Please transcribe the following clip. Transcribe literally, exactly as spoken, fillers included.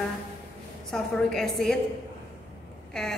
Sulfuric acid.